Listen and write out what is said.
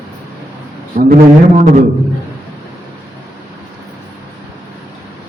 అందులో ఏముండదు.